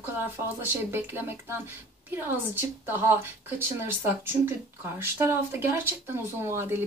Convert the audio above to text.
Bu kadar fazla şey beklemekten birazcık daha kaçınırsak, çünkü karşı tarafta gerçekten uzun vadeli.